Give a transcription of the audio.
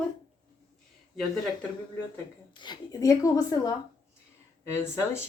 Я директор бібліотеки. Якого села? Селище.